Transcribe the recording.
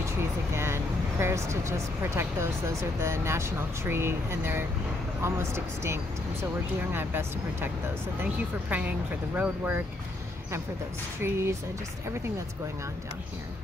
Trees again. Prayers to just protect those. Those are the national tree and they're almost extinct. And so we're doing our best to protect those. So thank you for praying for the road work and for those trees and just everything that's going on down here.